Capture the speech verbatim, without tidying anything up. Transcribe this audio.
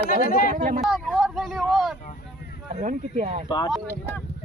Run किती आहे? पाच.